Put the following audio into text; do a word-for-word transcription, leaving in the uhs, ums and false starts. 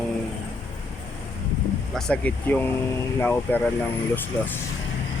Masakit yung naopera ng luslos.